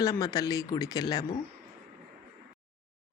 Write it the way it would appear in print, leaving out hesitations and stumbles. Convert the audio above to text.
తల్లి గుడికి వెళ్ళాము.